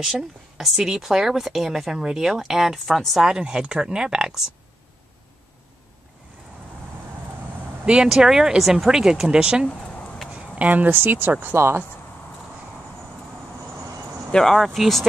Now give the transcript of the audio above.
A CD player with AM/FM radio and front side and head curtain airbags. The interior is in pretty good condition, and the seats are cloth. There are a few